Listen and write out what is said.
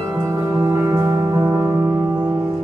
(no speech)